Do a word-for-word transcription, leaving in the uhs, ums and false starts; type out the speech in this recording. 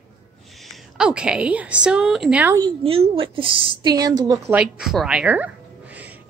Okay, so now you knew what the stand looked like prior.